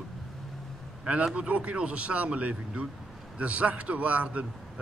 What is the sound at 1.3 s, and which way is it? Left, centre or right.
A man's voice, right.